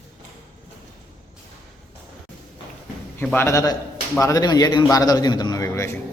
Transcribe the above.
हे 12 दार, 12 दारी म्हणजे या ठिकाणी 12 दरवाजे मित्रांनो वेगवेगळे असे.